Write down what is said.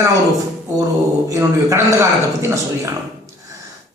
நான் ஒரு என்னுடைய கடந்த காலத்தை பற்றி நான் சொல்லி ஆகணும்.